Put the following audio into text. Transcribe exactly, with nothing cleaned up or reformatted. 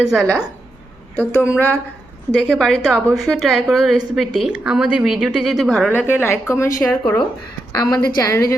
রেজালা। তো তোমরা দেখে বাড়িতে অবশ্যই ট্রাই করো রেসিপিটি। আমাদের ভিডিওটি যদি ভালো লাগে, like, comment, share করো। আমাদের চ্যানেলে।